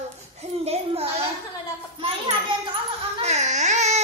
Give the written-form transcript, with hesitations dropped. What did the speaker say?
Hende mah. Kalian sana dapat. Mai hadiah untuk anak-anak.